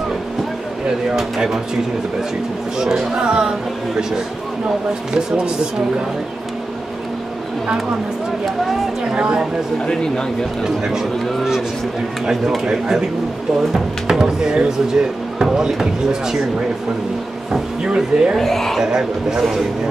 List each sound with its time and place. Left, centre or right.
1.1 s speech: centre
2.8 s speech: centre
5.3 s speech: centre
9.1 s speech: centre
10.6 s speech: centre
17.5 s a sound: centre
18.3 s speech: centre
18.8 s speech: centre